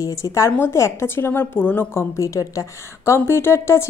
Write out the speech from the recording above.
দিয়েছি। তার মধ্যে একটা ছিল আমার পুরনো কম্পিউটারটা।